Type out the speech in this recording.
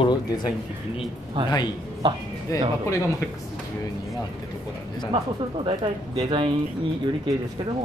デザイン的にないので、まあ、これがマックス12万ってところなんです。まあ、そうすると大体デザインによりけりですけども。